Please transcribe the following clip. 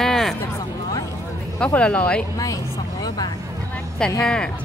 เกือบ200 ก็คนละ100 ไม่200บาท 150,000